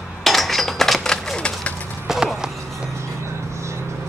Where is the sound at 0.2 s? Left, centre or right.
Centre.